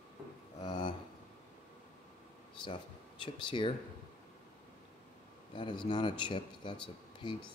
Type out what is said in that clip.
Stuff. Chips here. That is not a chip. That's a paint.